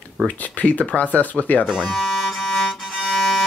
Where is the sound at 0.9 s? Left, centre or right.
Left.